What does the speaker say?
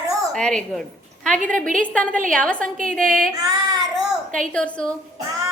Very good. ಹಾಗಿದ್ರೆ ಬಿಡಿ ಸ್ಥಾನದಲ್ಲಿ ಯಾವ ಸಂಖ್ಯೆ ಇದೆ? ಕೈ ತೋರಿಸು.